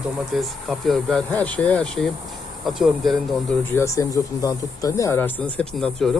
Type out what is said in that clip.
Domates, kapya biber, her şeyi atıyorum derin dondurucuya. Semizotundan tut da ne ararsanız hepsini atıyorum.